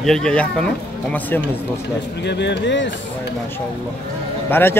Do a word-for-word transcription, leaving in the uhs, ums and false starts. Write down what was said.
Yerga yaqin, ammo semiz do'stlar. Pulga berdingiz? Voy mashalloh. Baraka.